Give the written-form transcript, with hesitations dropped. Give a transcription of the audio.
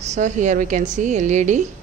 So here we can see LED.